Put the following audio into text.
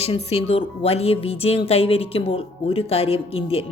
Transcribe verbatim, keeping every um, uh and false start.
സിന്ദൂർ വലിയ വിജയം കൈവരിക്കുമ്പോൾ ഒരു കാര്യം ഇന്ത്യ.